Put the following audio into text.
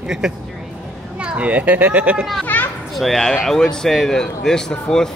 No. Yeah. So yeah, I would say that this, the fourth